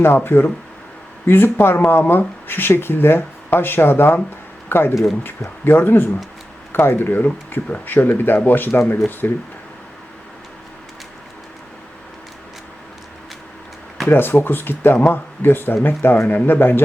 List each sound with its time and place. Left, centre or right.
0.0 s speech: left
14.1 s speech: left